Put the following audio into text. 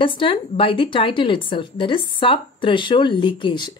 Understand by the title itself, that is subthreshold leakage.